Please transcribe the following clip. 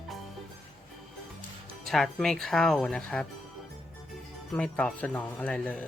ชาร์จไม่เข้านะครับ ไม่ตอบสนองอะไรเลย